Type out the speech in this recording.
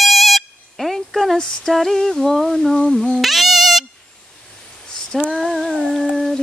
Ain't gonna study war no more. Study.